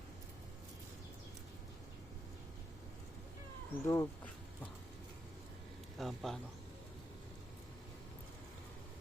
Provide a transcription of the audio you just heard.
Dog. Sampano.